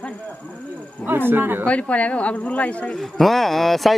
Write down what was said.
कहिले परेको अब रुल। उहाँ सायद।